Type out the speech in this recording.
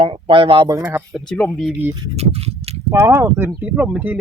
ปล่อยวาล์วเบิ่งนะครับ เป็นชิลมวีวี วาล์วเฮาขึ้นติดลมเป็นที่